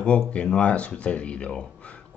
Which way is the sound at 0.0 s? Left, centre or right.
Left.